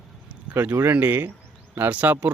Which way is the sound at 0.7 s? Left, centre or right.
Right.